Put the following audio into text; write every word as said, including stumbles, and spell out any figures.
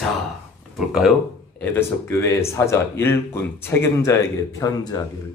자, 볼까요? 에베소 교회의 사자 일꾼 책임자에게 편지하기를.